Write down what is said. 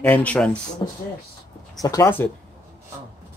Entrance. What is this? It's a closet. Oh.